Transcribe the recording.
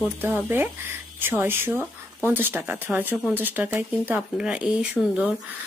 করতে হবে 650 টাকা। 650 টাকায় কিন্তু আপনারা এই সুন্দর